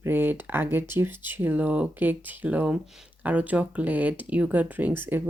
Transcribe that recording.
Bread, আগের chips ছিল, cake ছিল, আরও chocolate, yoga drinks. এগুলো।